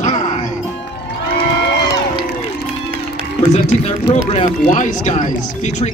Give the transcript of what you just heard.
High. Presenting their program, Wise Guys, featuring